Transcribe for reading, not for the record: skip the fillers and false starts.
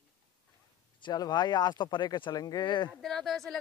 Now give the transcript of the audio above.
चल भाई आज तो परे के चलेंगे। एक आध दिन तो ऐसे लग।